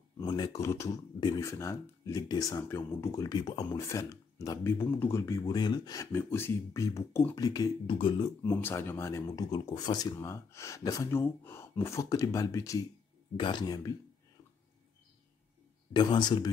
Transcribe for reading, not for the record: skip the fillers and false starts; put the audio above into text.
Mu nekk retour demi-finale Ligue des Champions, mu dugal bii bu amul fenn, ndax bii bu mu dugal bii bu rëy la, mais aussi bii bu compliqué dugal la. Moom Sadio Mané mu dugal ko facilement. Dafa ñëw mu fokkati bal bi ci gardien bi, défenseur bi.